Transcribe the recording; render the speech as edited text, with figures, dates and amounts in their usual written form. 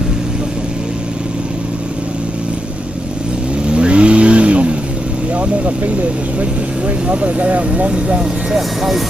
Yeah, I'm not going to be there this week. This week I've got to go down Lonsdale South Coast.